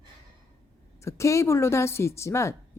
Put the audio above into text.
그래서 케이블로도 할 수 있지만.